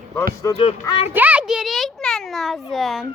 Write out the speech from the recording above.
Başladık. Ya geriye gitmen lazım.